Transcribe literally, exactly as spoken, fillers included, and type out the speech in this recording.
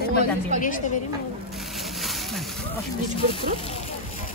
Birdan bering. Beshta bering. Osh. Bir turib.